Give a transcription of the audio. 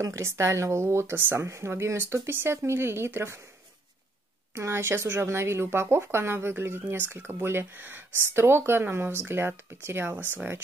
Кристального лотоса в объеме 150 мл. Сейчас уже обновили упаковку, она выглядит несколько более строго, на мой взгляд, потеряла свое.